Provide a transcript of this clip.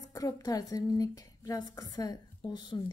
Crop tarzı minik, biraz kısa olsun.